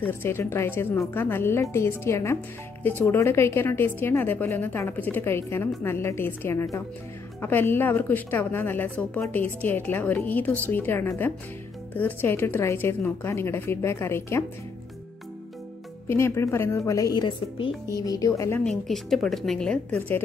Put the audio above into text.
തീർച്ചയായിട്ടും ട്രൈ ചെയ്ത് നോക്കുക. നല്ല ടേസ്റ്റിയാണ്. ഇത് ചൂടോടെ കഴിക്കാനും ടേസ്റ്റിയാണ്, അതേപോലെ ഒന്ന് തണുപ്പിച്ചിട്ട് കഴിക്കാനും നല്ല ടേസ്റ്റിയാണ് കേട്ടോ. അപ്പോൾ എല്ലാവർക്കും ഇഷ്ടമാവുന്ന നല്ല സൂപ്പർ ടേസ്റ്റി ആയിട്ടുള്ള ഒരു ഈദ് സ്വീറ്റാണത്. തീർച്ചയായിട്ടും ട്രൈ ചെയ്ത് നോക്കുക, നിങ്ങളുടെ ഫീഡ്ബാക്ക് അറിയിക്കാം. പിന്നെ എപ്പോഴും പറയുന്നത് പോലെ ഈ റെസിപ്പി, ഈ വീഡിയോ എല്ലാം നിങ്ങൾക്ക് ഇഷ്ടപ്പെട്ടിട്ടുണ്ടെങ്കിൽ തീർച്ചയായിട്ടും